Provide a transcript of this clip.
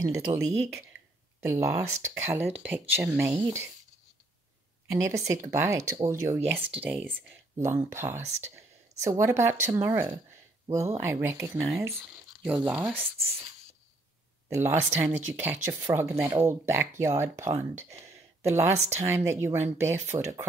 In Little League, the last colored picture made. I never said goodbye to all your yesterdays long past. So what about tomorrow? Will I recognize your lasts? The last time that you catch a frog in that old backyard pond. The last time that you run barefoot across